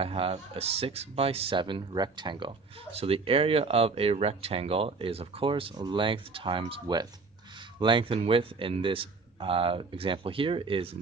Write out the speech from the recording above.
I have a 6 by 7 rectangle. So the area of a rectangle is, of course, length times width. Length and width in this example here is